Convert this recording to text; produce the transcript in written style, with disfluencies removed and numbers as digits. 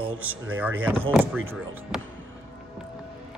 Bolts, they already have the holes pre-drilled.